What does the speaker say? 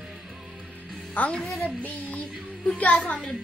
I'm gonna be. Who you guys want me to